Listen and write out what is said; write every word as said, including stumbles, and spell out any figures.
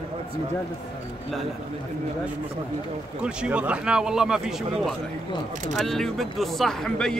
لا لا، كل شيء وضحناه والله، ما في شيء مو واضح. اللي بده الصح مبين.